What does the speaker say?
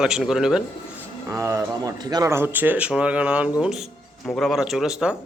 Collection করে নেবেন। আর আমার ঠিকানাটা হচ্ছে সোনারগাঁ নারায়ণগঞ্জ মোগরাপাড়া চৌরাস্তা।